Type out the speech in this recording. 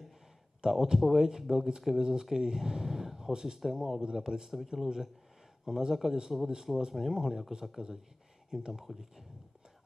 Tá odpoveď belgického väzenského systému, alebo teda predstaviteľov, že no na základe slobody slova sme nemohli ako zakázať im tam chodiť.